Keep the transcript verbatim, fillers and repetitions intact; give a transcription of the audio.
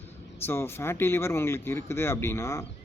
So fatty liver உங்களுக்கு இருக்குது அப்படின்னா.